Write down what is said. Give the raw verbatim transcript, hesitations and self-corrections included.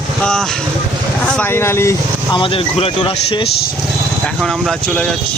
Finally আমাদের ঘোরা টোরা শেষ, এখন আমরা চলে যাচ্ছি।